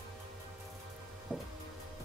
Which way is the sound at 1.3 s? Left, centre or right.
Centre.